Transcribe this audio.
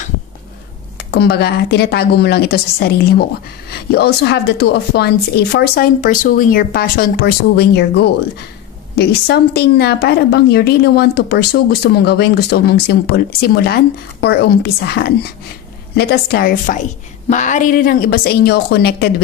Kumbaga, tinatago mo lang ito sa sarili mo. You also have the Two of Wands, a fire sign, pursuing your passion, pursuing your goal. There is something na para bang you really want to pursue, gusto mong gawin, gusto mong simulan or umpisahan. Let us clarify. Maaari rin ang iba sa inyo connected.